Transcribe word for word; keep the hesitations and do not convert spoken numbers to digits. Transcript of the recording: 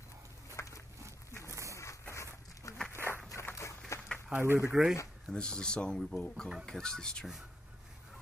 Hi, we're The Gray. And this is a song we wrote called Catch This Train.